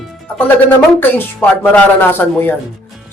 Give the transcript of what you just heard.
At talaga namang ka-inspired, mararanasan mo yan.